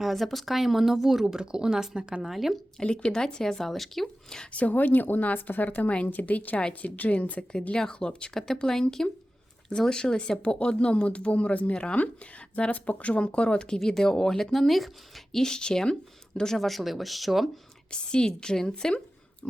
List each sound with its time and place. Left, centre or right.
0.0 s speech: centre
2.2 s speech: centre
2.7 s speech: centre
4.5 s speech: left; by 17.5 s centre
17.9 s speech: centre